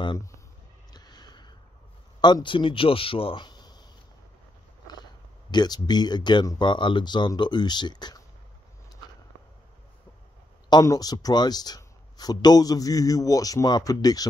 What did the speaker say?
Man. Anthony Joshua gets beat again by Oleksandr Usyk. I'm not surprised. For those of you who watched my prediction